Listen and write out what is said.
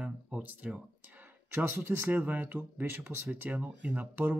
отстрел. Част от изследването беше посветено и на първо.